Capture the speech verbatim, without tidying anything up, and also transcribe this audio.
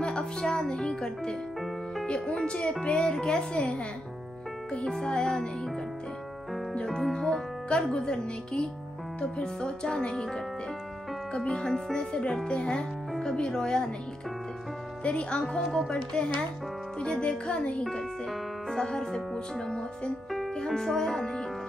अफशा नहीं करते। ये ऊंचे पेड़ कैसे हैं, कहीं साया नहीं करते। जो धुन हो कर गुजरने की तो फिर सोचा नहीं करते। कभी हंसने से डरते हैं, कभी रोया नहीं करते। तेरी आंखों को पढ़ते हैं, तुझे देखा नहीं करते। सहर से पूछ लो मोहसिन कि हम सोया नहीं करते।